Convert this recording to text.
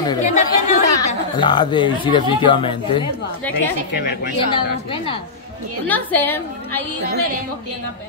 ¿Quién da pena ahorita? La Daisy, definitivamente. ¿De qué? Daisy, qué vergüenza. ¿Quién da más pena? No sé, ahí veremos quién da pena.